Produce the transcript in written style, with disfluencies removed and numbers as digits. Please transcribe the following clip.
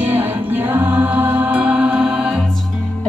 Отнять.